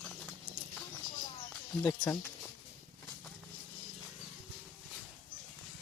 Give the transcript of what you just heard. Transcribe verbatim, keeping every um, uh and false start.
দেখছেন।